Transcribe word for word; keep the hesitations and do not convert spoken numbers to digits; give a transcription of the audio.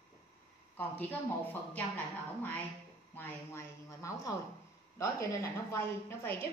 Còn chỉ có một phần trăm là nó ở ngoài ngoài ngoài ngoài máu thôi. Đó, cho nên là nó vây nó vây rất.